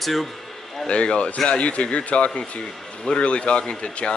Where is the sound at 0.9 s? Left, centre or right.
Left.